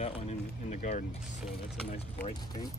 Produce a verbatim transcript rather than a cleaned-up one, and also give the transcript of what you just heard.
That one in, in the garden. So that's a nice bright pink.